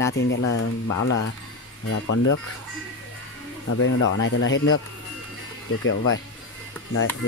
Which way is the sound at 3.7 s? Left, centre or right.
Left.